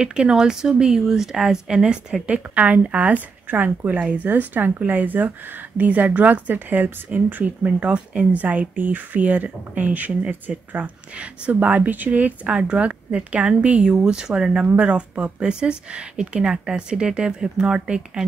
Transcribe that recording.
It can also be used as anesthetic and as tranquilizers. Tranquilizer, these are drugs that helps in treatment of anxiety, fear, tension, etc. So barbiturates are drugs that can be used for a number of purposes. It can act as sedative, hypnotic, and